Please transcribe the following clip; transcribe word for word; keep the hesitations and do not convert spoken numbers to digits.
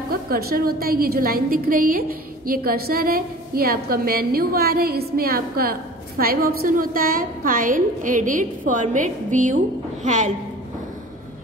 आपका कर्सर होता है। ये जो लाइन दिख रही है ये कर्सर है। ये आपका मेन्यू बार है, इसमें आपका फाइव ऑप्शन होता है, file, edit, format, view, help.